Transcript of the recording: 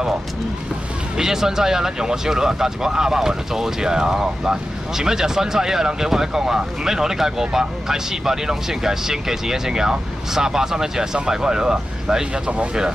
无？伊这酸菜啊，咱用个烧落啊，加一寡鸭肉丸就做好起来啊吼。来，想欲食酸菜叶的人，加我来讲啊，毋免予你开500，开400，你拢省起来，省价钱的省起来吼。330欲食300块落啊，来，你遐装讲起来。